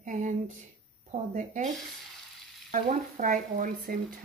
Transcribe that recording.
And pour the eggs. I won't fry all same time.